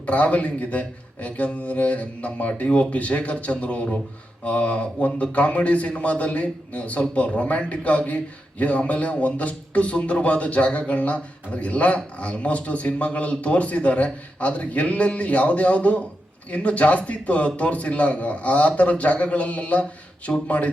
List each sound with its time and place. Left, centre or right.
0.0 s a man's voice: left